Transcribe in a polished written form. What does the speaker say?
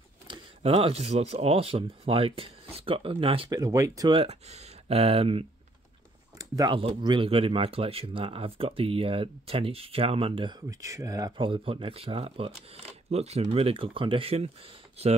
And that just looks awesome. Like, it's got a nice bit of weight to it. That'll look really good in my collection. That I've got the 10-inch Charmander, which I probably put next to that, but it looks in really good condition. So.